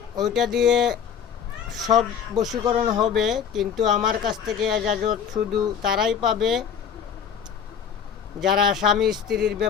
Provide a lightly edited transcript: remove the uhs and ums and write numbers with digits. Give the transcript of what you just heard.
ওইটা দিয়ে সব বশীকরণ হবে, কিন্তু আমার কাছ থেকে এজাজত শুধু তারাই পাবে যারা স্বামী স্ত্রীর।